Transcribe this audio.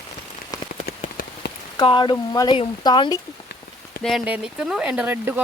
കാടും മലയും താണ്ടി ദേണ്ടേ നിൽക്കുന്നു എന്റെ റെഡ്.